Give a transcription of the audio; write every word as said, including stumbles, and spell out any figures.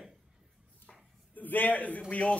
There, we all.